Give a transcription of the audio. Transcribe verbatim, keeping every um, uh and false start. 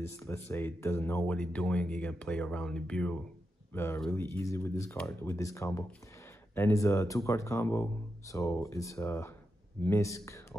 Let's say doesn't know what he's doing, he can play around Nibiru uh, really easy with this card, with this combo. And it's a two card combo, so it's a Misc.